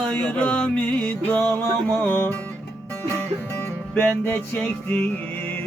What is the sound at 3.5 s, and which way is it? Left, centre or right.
Music, left.